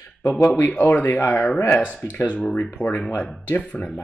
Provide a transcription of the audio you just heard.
But what we owe to the IRS, because we're reporting what? Different